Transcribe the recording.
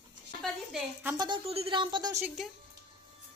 হাম্পা দাও টু দিদির, হাম্পা দাও শিখগে।